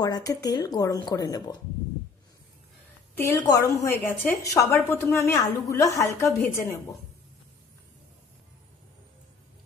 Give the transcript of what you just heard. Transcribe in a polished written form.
কড়াতে তেল গরম করে নেব। তেল গরম হয়ে গেছে। সবার প্রথমে আমি আলুগুলো হালকা ভেজে নেব।